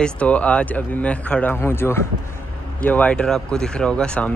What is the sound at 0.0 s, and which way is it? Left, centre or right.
A man's voice, centre.